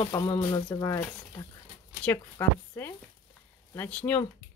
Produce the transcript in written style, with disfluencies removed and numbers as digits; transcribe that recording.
По-моему, называется так. Чек в конце. Начнем.